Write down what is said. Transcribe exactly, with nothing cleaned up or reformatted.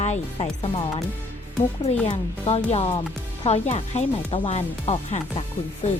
สายสมร มุกเรียง ก็ยอม เพราะอยากให้ไหมตะวันออกห่างจากขุนศึก